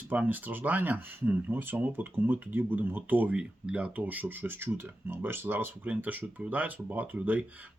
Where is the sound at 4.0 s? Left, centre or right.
Right.